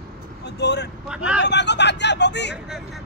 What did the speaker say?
और 2 रन। भागो भागो, भाग जा बॉबी।